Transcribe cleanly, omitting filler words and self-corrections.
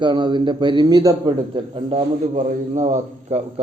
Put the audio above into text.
അതിന്റെ പരിമിതപ്പെടുത്തൽ. രണ്ടാമത് പറയുന്ന.